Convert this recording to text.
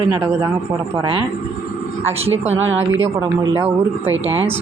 நடவு தாங்க போட போகிறேன். ஆக்சுவலி கொஞ்ச நாள் என்னால் வீடியோ போட முடியல, ஊருக்கு போயிட்டேன்.